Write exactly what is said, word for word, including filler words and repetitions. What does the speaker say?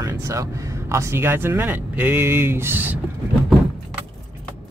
So I'll see you guys in a minute. Peace.